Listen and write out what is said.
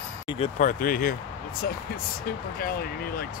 Good par 3 here. It's super Cali. You need like